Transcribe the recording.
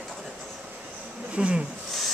Ako na to.